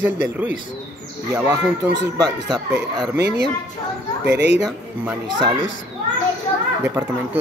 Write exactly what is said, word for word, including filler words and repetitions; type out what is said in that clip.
El del Ruiz. Y abajo entonces va, está Armenia, Pereira, Manizales, departamento.